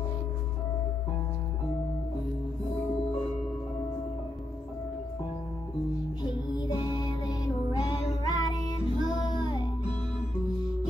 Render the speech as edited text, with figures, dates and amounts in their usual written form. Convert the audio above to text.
Hey there, little Red Riding Hood.